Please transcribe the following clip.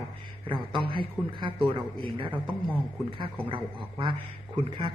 เราต้องให้คุณค่าตัวเราเองและเราต้องมองคุณค่าของเราออกว่าคุณค่า